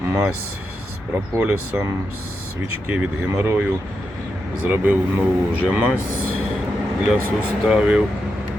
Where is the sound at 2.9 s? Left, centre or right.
Right.